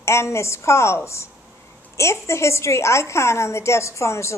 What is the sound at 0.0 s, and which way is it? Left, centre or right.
A woman's voice, left.